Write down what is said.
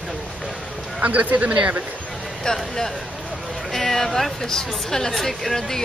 I'm gonna say them in Arabic. لا، بعرفش، بس خلص هيك إراديا.